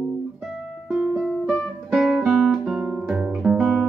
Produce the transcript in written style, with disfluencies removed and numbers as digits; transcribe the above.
(no speech)